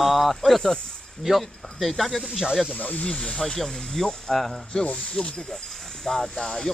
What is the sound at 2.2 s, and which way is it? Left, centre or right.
Speech, centre.